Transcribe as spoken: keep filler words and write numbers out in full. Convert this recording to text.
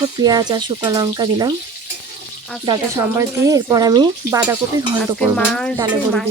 পেঁয়াজ আর শুকনো লঙ্কা দিলাম। ডালটা সম্বার দিয়ে এরপর আমি বাঁধাকপি ঘন্ট করবো ডালে বড়ি।